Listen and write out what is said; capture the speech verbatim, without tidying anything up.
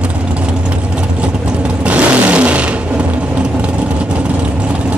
(no speech)